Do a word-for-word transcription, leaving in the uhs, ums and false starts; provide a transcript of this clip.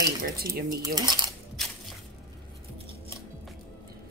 Flavor to your meal.